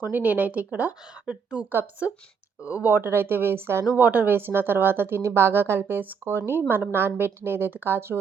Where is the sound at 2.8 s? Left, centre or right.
Right.